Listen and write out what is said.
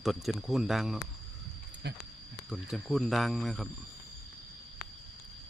ต้นเจนคูนด่างเนาะ ต้นเจนคูนด่างนะครับ